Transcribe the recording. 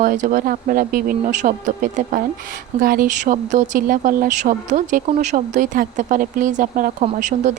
Voice ওভারে আপনারা বিভিন্ন শব্দ পেতে পারেন, গাড়ির শব্দ, চিল্লাপাল্লার শব্দ, যে কোনো শব্দই থাকতে পারে। প্লিজ আপনারা ক্ষমা সুন্দর।